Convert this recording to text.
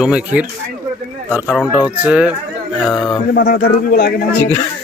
জমে ক্ষীর। তার কারণটা হচ্ছে চিকেন।